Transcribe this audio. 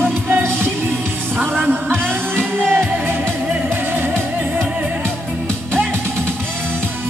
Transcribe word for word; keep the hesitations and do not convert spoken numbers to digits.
다시 사랑 안 할래.